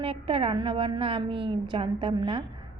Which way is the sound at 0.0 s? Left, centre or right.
Right.